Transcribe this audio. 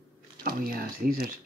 Oh yes, these are